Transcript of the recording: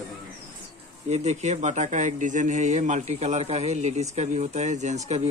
ये देखिए बाटा का एक डिजाइन है, ये मल्टी कलर का है, लेडीज का भी होता है, जेंट्स का भी।